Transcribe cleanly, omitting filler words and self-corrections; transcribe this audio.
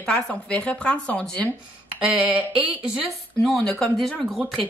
Si on pouvait reprendre son gym. Et juste, nous, on a comme déjà un gros traité.